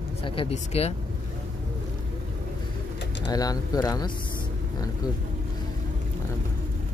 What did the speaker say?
Saka diska aylanib ko'ramiz. Mana ko'r. Mana bu.